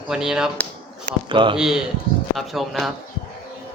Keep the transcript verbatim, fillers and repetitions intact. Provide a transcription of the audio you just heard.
วันนี้นะครับ ขอบคุณที่รับชมนะครับ